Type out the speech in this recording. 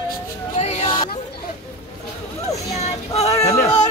कर लिया।